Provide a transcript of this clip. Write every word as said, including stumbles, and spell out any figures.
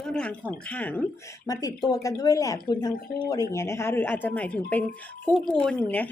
รื่องรางของขลังมาติดตัวกันด้วยแหละคุณทั้งคู่อะไรอย่างเงี้ยนะคะ หรืออาจจะหมายถึงเป็นคู่บุญนะคะ